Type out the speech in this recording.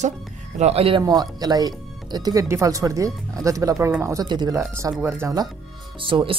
र अहिले म यसलाई यतिकै डिफल्ट छोडिदिएँ, जति बेला प्रब्लम आउँछ त्यति बेला सल्भ गरेर जाउँला। सो।